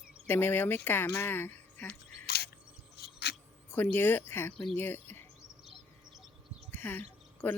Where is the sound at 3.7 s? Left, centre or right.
Left.